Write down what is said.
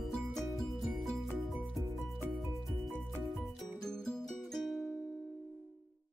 (no speech)